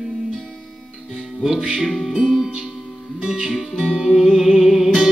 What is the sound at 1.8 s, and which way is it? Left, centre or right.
Music, centre.